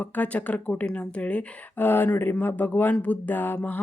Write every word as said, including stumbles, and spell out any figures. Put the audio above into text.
ಪಕ್ಕಾ ಚಕ್ರಕೋಟಿನ ಅಂತೇಳಿ. ನೋಡ್ರಿ, ಮ ಭಗವಾನ್ ಬುದ್ಧ ಮಹಾ.